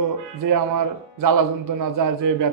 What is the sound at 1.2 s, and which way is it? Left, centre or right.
A man's voice, right.